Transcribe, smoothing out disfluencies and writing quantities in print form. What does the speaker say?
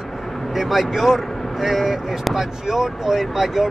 De mayor expansión o de mayor